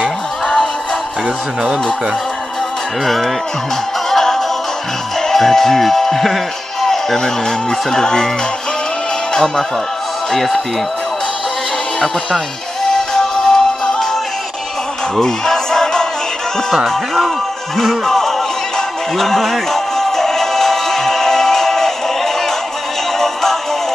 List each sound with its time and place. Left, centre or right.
0.0 s music: centre
4.1 s music: centre
5.2 s speech: centre
9.3 s music: centre
10.3 s speech: centre
13.4 s music: centre
15.1 s music: centre
16.8 s speech: centre
19.1 s music: centre